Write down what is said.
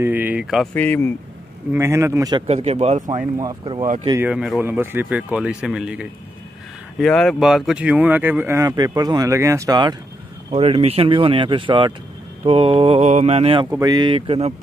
काफ़ी मेहनत मुशक्क़त के बाद फ़ाइन माफ़ करवा के ये हमें roll number slip एक कॉलेज से मिली गई। यार बात कुछ यूँ है कि पेपर्स होने लगे हैं स्टार्ट और एडमिशन भी होने हैं फिर स्टार्ट। तो मैंने आपको भाई एक ना।